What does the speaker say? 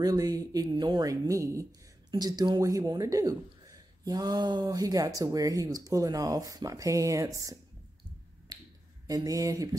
Really ignoring me and just doing what he wanted to do. Y'all, he got to where he was pulling off my pants. And then he